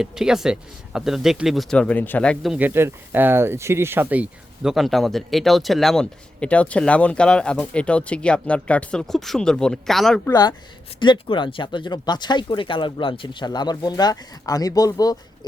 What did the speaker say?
ঠিক আছে, আপনারা দেখলেই বুঝতে পারবেন ইনশাল্লাহ। একদম গেটের সিঁড়ির সাথেই দোকানটা আমাদের। এটা হচ্ছে লেমন, এটা হচ্ছে লেমন কালার এবং এটা হচ্ছে কি আপনার টার্সেল। খুব সুন্দর বোন, কালারগুলা সিলেক্ট করে আনছি আপনার জন্য, বাছাই করে কালারগুলো আনছি ইনশাল্লাহ। আমার বোনরা, আমি বলবো।